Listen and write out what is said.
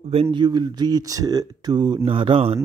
When you will reach to Naran,